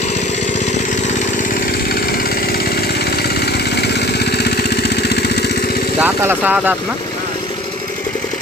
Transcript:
दाताला सहा दात ना?